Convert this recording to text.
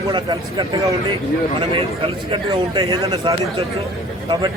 కూడా కలిసికట్టుగా ఉండి మనం కలిసికట్టుగా ఉంటే ఏదైనా సాధించవచ్చు. కాబట్టి.